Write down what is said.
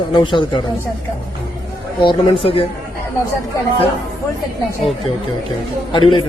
Naushad card. Ornaments ഒക്കെ? Okay, അടിപൊളിയായിട്ടുണ്ട്.